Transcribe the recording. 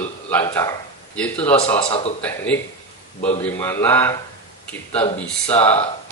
lancar. Jadi itu adalah salah satu teknik bagaimana kita bisa.